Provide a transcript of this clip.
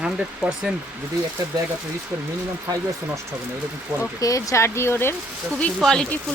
100% যদি একটা ব্যাগ আপনি ইউজ করেন, মিনিমাম 5 ইয়ার্স নষ্ট হবে না, এরকম কোয়ালিটি। ওকে, জাডিওরের খুবই কোয়ালিটিফুল।